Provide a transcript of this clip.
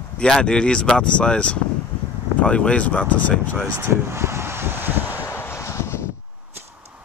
Yeah, dude, he's about the size. Probably weighs about the same size, too.